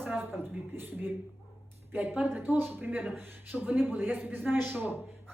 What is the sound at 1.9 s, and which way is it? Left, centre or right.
A woman's voice, right.